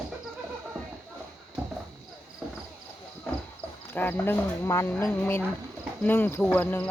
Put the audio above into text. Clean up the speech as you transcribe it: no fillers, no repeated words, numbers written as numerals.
การนึ่งมันนึ่งมิน นึ่งถั่วนึ่ง